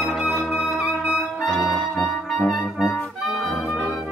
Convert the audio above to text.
(no speech)